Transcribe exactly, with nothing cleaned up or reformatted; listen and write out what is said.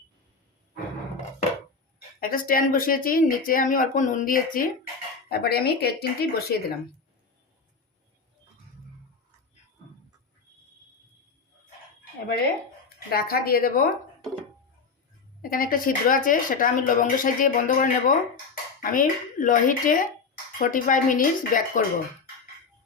একটা স্ট্যান্ড বসিয়েছি, নিচে আমি অল্প নুন দিয়েছি। তারপরে আমি কেক টিনটি বসিয়ে দিলাম। এবারে রাখা দিয়ে দেব। এখানে একটা ছিদ্র আছে, সেটা আমি লবঙ্গের সাহায্যে বন্ধ করে নেব। আমি লো হিটে forty five minutes bake করব।